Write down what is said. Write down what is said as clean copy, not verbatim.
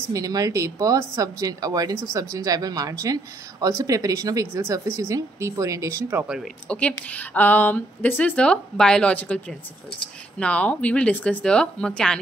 Minimal taper, avoidance of subgingival margin, also preparation of axial surface using deep orientation, proper weight. Okay, this is the biological principles. Now we will discuss the mechanical.